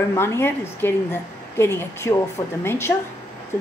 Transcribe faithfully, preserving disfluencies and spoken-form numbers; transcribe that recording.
Money at is getting the getting a cure for dementia.